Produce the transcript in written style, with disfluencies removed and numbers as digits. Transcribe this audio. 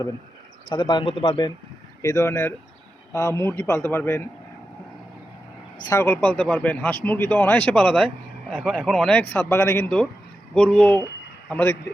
পারবেন, ছাদে বাগান করতে পারবেন, এই ধরনের মুরগি পালতে পারবেন, ছাগল পালতে পারবেন, হাঁস মুরগি তো অনায়াসে পালা যায়। এখন এখন অনেক ছাদ বাগানে কিন্তু গরুও আমরা।